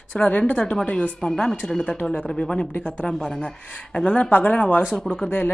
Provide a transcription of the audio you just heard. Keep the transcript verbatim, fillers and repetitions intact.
So நான் ரெண்டு தட்டு மட்டும் யூஸ் பண்ணுறேன். மிச்சம் ரெண்டு தட்டு உள்ள இருக்கிற விவான் எப்படி கத்துறான் பாருங்கள். அதனால பகலில் நான் வாய்ஸ் ஓவர் கொடுக்குறதே இல்லை.